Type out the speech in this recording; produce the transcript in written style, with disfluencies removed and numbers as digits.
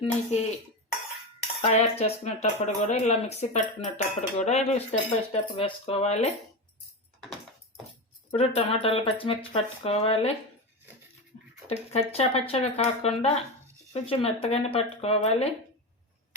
చట్నీకి తయారు చేసుకునేటప్పుడు కూడా ఇలా మిక్సీ పట్టుకునేటప్పుడు కూడా ఇలా step by step వేసుకోవాలి. ఇప్పుడు టమాటాలు పచ్చిమిర్చి పట్టుకోవాలి. కచ్చా పచ్చగా కాకుండా కొంచెం మెత్తగానే పట్టుకోవాలి.